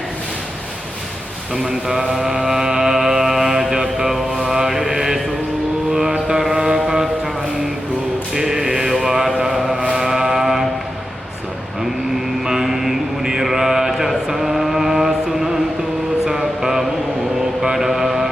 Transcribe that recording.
Samantā cakkavāḷesu atrāgacchantu devatā, saddhammaṃ munirājassa suṇantu saggamokkhadaṃ.